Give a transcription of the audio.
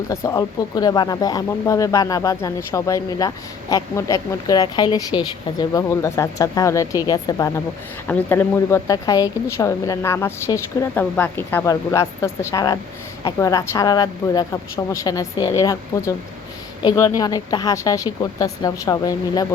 বলতেছে অল্প করে বানাবা, এমনভাবে বানাবা জানি সবাই মিলা এক মুঠ এক মুঠ করে খাইলে শেষ হয়ে যাবে। বলতেছে আচ্ছা তাহলে ঠিক আছে বানাবো। আমি তাহলে মুড়ি ভর্তা খাইয়ে কিন্তু সবাই মিলে নামাজ শেষ করে তারপর বাকি খাবারগুলো আস্তে আস্তে একবার সারা রাত বইরা খাবো, সমস্যা নাই, সেহরির আগ পর্যন্ত। এগুলো নিয়ে অনেকটা হাসাহাসি করতেছিলাম সবাই মিলে।